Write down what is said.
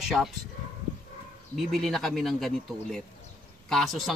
Shops, bibili na kami ng ganito ulit. Kaso sa